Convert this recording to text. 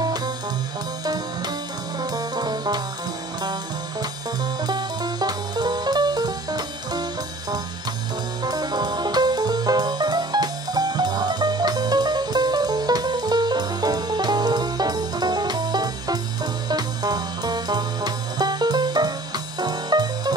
(no speech)